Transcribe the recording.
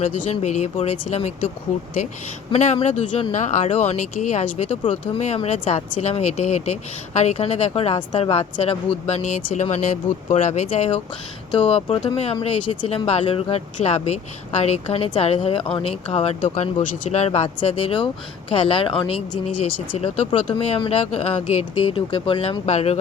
আমরা দুজন বেরিয়ে পড়েছিলাম একটু ঘুরতে, মানে আমরা দুজন না, আরও অনেকেই আসবে। তো প্রথমে আমরা যাচ্ছিলাম হেঁটে হেঁটে, আর এখানে দেখো রাস্তার বাচ্চারা ভূত বানিয়েছিল, মানে ভূত পোড়াবে, যাই হোক। তো প্রথমে আমরা এসেছিলাম বালুরঘাট ক্লাবে, আর এখানে চারিধারে অনেক খাওয়ার দোকান বসেছিল, আর বাচ্চাদেরও খেলার অনেক জিনিস এসেছিল। তো প্রথমে আমরা গেট দিয়ে ঢুকে পড়লাম বালুরঘাট।